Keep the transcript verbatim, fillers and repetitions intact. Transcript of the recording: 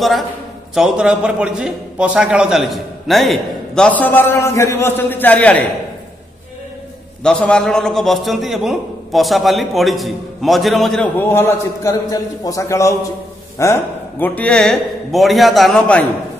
ଚଉତରା ଚଉତରା ଉପରେ ପଡ଼ିଛି ପଶା ଖେଳ ଚାଲିଛି ନାଇଁ? ଦଶ ବାର ଜଣ ଘେରି ବସିଛନ୍ତି ଚାରିଆଡ଼େ, ଦଶ ବାର ଜଣ ଲୋକ ବସିଛନ୍ତି ଏବଂ ପଶାପାଲି ପଡ଼ିଛି। ମଝିରେ ମଝିରେ ହୋ ହଲ୍ଲା ଚିତ୍କାର ବି ଚାଲିଛି, ପଶା ଖେଳ ହଉଛି। ହଁ, ଗୋଟିଏ ବଢିଆ ଦାନ ପାଇଁ।